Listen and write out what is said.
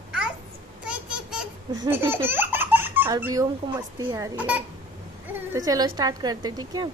और वियोम को मस्ती आ रही है। तो चलो स्टार्ट करते, ठीक है।